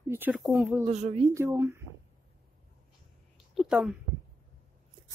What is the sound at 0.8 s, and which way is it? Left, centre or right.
Speech, right.